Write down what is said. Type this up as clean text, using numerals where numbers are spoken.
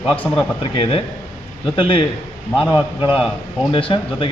ವಾಕ್ಸಮರ ಪತ್ರಿಕೆ ಇದೆ. ಜೊತೆಯಲ್ಲಿ ಮಾನವ ಹಕ್ಕುಗಳ ಫೌಂಡೇಶನ್ ಜೊತೆಗೆ.